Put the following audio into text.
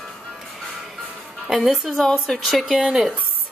And this is also chicken. It's